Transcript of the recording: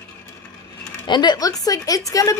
And it looks like it's gonna